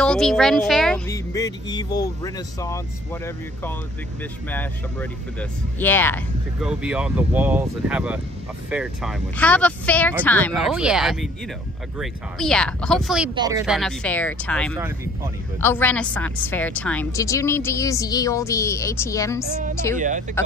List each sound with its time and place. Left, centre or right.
0.0 s a woman's voice: centre
5.4 s a woman's voice: centre
20.0 s speech: right